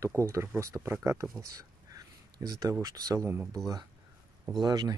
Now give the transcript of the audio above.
То колтер просто прокатывался из-за того, что солома была влажной.